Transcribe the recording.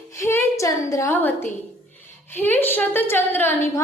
હે ચંદ્રાવતી, હે શતચંદ્ર.